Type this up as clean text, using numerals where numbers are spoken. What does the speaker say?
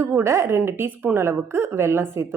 கூட 2 டீஸ்பூன் அளவுக்கு வெல்லம் சேர்த்து.